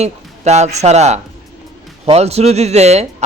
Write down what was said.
তাছাড়া ফলশ্রুতিতে।